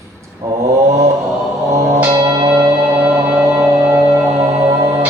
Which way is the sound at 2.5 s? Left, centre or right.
Centre.